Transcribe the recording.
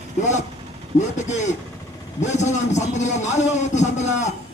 ఇవాళ నేటికి దేశంలోని సంపదలో నాలుగవ వంతు సంపద.